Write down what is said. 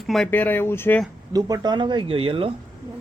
માં પહેરાય એવું છે. દુપટ્ટો આનો કઈ ગયો? યલો.